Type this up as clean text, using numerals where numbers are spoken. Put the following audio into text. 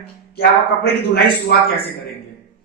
कि आप कपड़े की धुलाई शुरुआत कैसे करेंगे।